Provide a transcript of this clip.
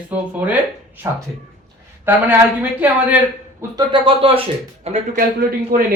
SO4 এর সাথে। তার মানে আলটিমেটলি আমাদের উত্তরটা কত আসে, আমরা একটু ক্যালকুলেটিং করে।